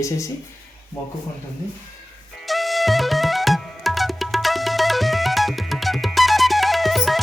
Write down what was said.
వేసేసి మొక్కుకుంటుంది.